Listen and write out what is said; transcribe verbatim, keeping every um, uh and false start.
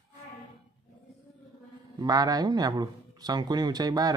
બાર આવ્યું ને આપણું? શંકુની ઊંચાઈ બાર.